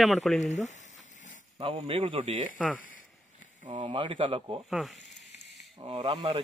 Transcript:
ಮಾಡ್ಕೊಳ್ಳಿ ನಿಮ್ಮದು. ನಾವು ಮೇಗುಳು ದೊಡ್ಡಿ, ಮಾಗಡಿ ತಾಲೂಕು, ರಾಮನಗರ.